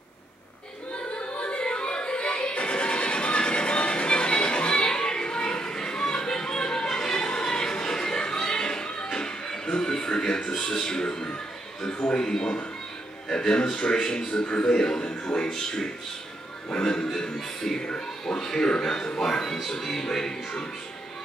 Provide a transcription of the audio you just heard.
Who could forget the sister of men, the Kuwaiti woman, at demonstrations that prevailed in Kuwait's streets? Women didn't fear or care about the violence of the invading troops.